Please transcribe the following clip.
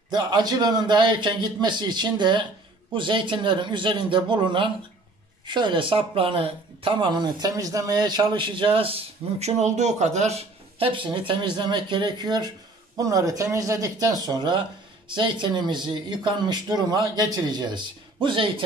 Acılığının daha erken gitmesi için de bu zeytinlerin üzerinde bulunan şöyle saplarını tamamını temizlemeye çalışacağız. Mümkün olduğu kadar hepsini temizlemek gerekiyor. Bunları temizledikten sonra zeytinimizi yıkanmış duruma getireceğiz. Bu zeytin